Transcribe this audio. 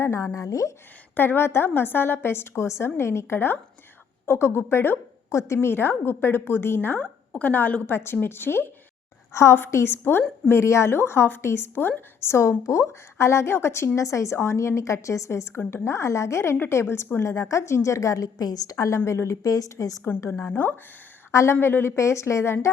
నానాలి. తర్వాత మసాలా పేస్ట్ కోసం నేను ఇక్కడ ఒక గుప్పెడు కొత్తిమీర, గుప్పెడు పుదీనా, ఒక 4 పచ్చిమిర్చి, half tea spoon మిరియాలు, half tea spoon సోంపు, అలాగే ఒక చిన్న సైజు ఆనియన్ని కట్ చేసి వేసుకుంటున్నా. అలాగే 2 టేబుల్ స్పూన్ల దాకా ginger garlic paste, అల్లం వెల్లుల్లి పేస్ట్ వేసుకుంటున్నాను. అల్లం వెల్లుల్లి పేస్ట్ లేదంటే